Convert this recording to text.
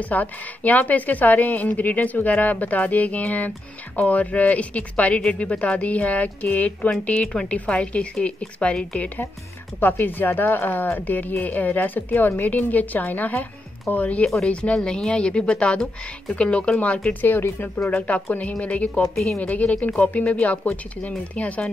साथ। यहाँ पे इसके सारे इंग्रेडिएंट्स वगैरह बता दिए गए हैं और इसकी एक्सपायरी डेट भी बता दी है कि 2025 की इसकी एक्सपायरी डेट है। काफ़ी ज़्यादा देर ये रह सकती है और मेड इन ये चाइना है और ये ओरिजिनल नहीं है, ये भी बता दूं, क्योंकि लोकल मार्केट से ओरिजिनल प्रोडक्ट आपको नहीं मिलेगी, कॉपी ही मिलेगी। लेकिन कॉपी में भी आपको अच्छी चीज़ें मिलती हैं, ऐसा।